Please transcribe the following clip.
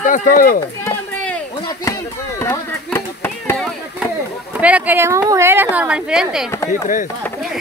Estás todo. Una aquí, la otra aquí, la otra aquí. Pero queríamos mujeres, normal, enfrente. Sí, tres.